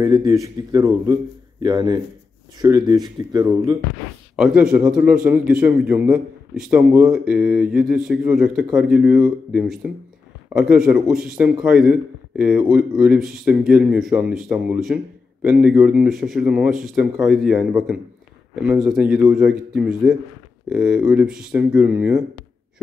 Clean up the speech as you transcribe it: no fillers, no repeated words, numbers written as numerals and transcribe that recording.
Değişiklikler oldu. Yani şöyle değişiklikler oldu. Arkadaşlar hatırlarsanız geçen videomda İstanbul'a 7-8 Ocak'ta kar geliyor demiştim. Arkadaşlar o sistem kaydı. Öyle bir sistem gelmiyor şu anda İstanbul için. Ben de gördüğümde şaşırdım ama sistem kaydı yani bakın. Hemen zaten 7 Ocak'a gittiğimizde öyle bir sistem görünmüyor.